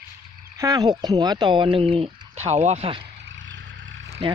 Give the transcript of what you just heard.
5-6 หัวต่อหนึ่งเถาอะค่ะ เนี่ย